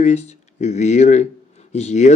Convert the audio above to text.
Віри,